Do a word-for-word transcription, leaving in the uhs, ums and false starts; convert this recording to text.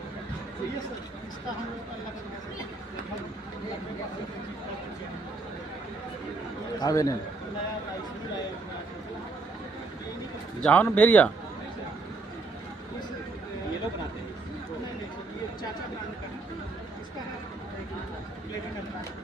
तो ये सर इसका हम लोग का लक्ष्य है सर, लगभग नब्बे परसेंट अचीव कर चुके हैं। हाँ बहन। नया राइस मिल आया हुआ है। जाओ ना भेरिया। ये लोग बनाते हैं? नहीं नहीं सर, ये चाचा ब्रांड का है, इसका है प्लेटिनम का।